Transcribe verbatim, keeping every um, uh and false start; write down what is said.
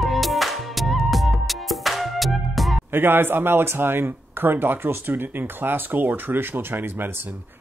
Hey guys, I'm Alex Heyne, current doctoral student in classical or traditional Chinese medicine.